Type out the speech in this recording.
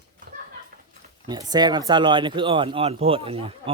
เนี่ย แซงนำสาวลอยนี่คืออ่อน อ่อนโพดอันเนี้ย